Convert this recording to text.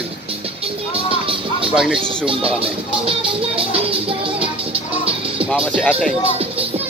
Ibang nagsusumba kami. Mama si Ateng.